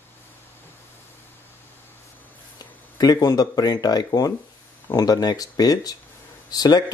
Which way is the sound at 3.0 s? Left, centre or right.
Left.